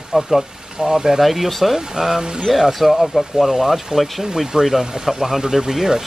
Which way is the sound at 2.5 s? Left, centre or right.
Centre.